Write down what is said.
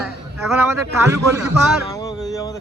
এখন আমাদের কালু গোলকিপার। আমাদের।